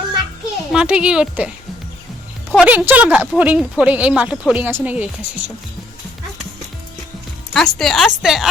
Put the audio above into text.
মাঠে কি করতে? ফড়িং, চলো ফড়িং ফড়িং, এই মাঠে ফড়িং আছে নাকি রেখে এসো। আস্তে আস্তে।